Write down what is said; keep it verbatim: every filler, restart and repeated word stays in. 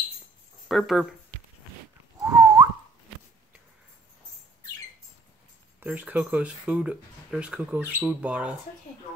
Burp burp. There's Coco's food. There's Coco's food bottle. It's okay.